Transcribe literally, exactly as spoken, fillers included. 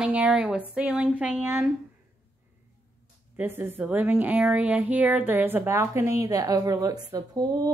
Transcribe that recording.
Area with ceiling fan. This is the living area here. There is a balcony that overlooks the pool.